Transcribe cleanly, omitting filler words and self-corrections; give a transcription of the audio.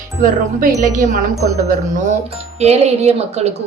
இவர் ரொம்ப இலகிய மனம் கொண்டவர்னும் ஏழை எளிய மக்களுக்கு.